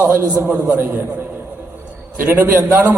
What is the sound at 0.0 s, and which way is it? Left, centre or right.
Speech, right.